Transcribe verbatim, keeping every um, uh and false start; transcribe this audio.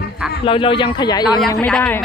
ค่ะ เราเรายังขยายเองยังไม่ได้